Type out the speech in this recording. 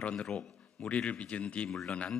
발언으로 물의를 빚은 뒤 물러난.